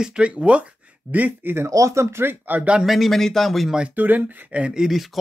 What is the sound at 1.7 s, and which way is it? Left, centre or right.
Speech, right.